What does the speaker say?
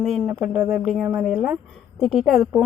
என்ன பண்ணுறது அப்படிங்கிற மாதிரியெல்லாம் திட்டிட்டு அது.